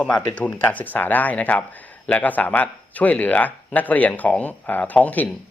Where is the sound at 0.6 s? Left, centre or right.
Left.